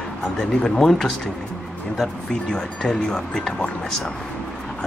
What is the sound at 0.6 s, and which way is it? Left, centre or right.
Speech, centre.